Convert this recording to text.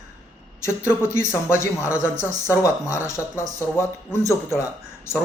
छत्रपती संभाजी महाराजांचा महाराष्ट्रातला सर्वात उंच पुतळा.